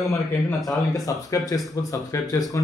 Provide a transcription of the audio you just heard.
మనకి ఏంటి, నా ఛానల్ ఇంకా సబ్స్క్రైబ్ చేసుకోకపోతే సబ్స్క్రైబ్ చేసుకోండి.